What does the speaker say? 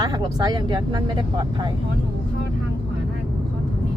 ายหักหลบซ้ายอย่างเดียวนั่นไม่ได้ปลอดภัย อ๋อหนูเข้าทางขวาได้หนูเข้าทางนี้